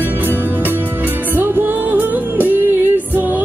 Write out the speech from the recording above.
Sabahın bir.